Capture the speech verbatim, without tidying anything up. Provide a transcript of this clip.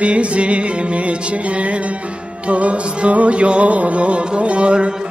Bizim için tozlu yol olur.